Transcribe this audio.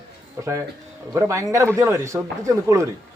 പക്ഷേ ഇവരെ ഭയങ്കര ബുദ്ധിയാണ്, അവർ ശ്രദ്ധിച്ച് നിൽക്കുള്ളൂ. ഇവർ.